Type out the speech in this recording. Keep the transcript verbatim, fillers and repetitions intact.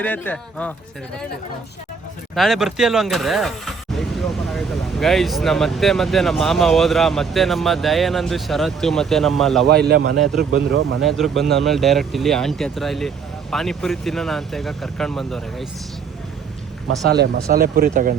ಸರಿ ಅತ್ತೆ. ಹಾಂ, ಸರಿ, ಬರ್ತೀವಿ. ಹಾಂ. ನಾಳೆ ಬರ್ತೀಯಲ್ವ ಹಂಗಾದ್ರೆ? ಗೈಸ್, ನಮ್ಮ ಅತ್ತೆ ಮತ್ತೆ ನಮ್ಮ ಮಾಮ ಹೋದ್ರ. ಮತ್ತೆ ನಮ್ಮ ದಯಾನಂದ್, ಶರತ್ತು ಮತ್ತೆ ನಮ್ಮ ಲವ ಇಲ್ಲೇ ಮನೆ ಹತ್ರಕ್ಕೆ ಬಂದರು. ಮನೆ ಹತ್ರಕ್ಕೆ ಬಂದ ಆಮೇಲೆ ಡೈರೆಕ್ಟ್ ಇಲ್ಲಿ ಆಂಟಿ ಹತ್ರ ಇಲ್ಲಿ ಪಾನಿಪುರಿ ತಿನ್ನೋಣ ಅಂತ ಈಗ ಕರ್ಕೊಂಡು ಬಂದವ್ರೆ ಗೈಸ್. ಮಸಾಲೆ ಮಸಾಲೆ ಪುರಿ ತಗೊಂಡು.